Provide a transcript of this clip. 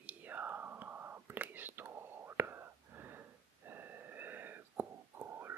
Via Play Store, Google.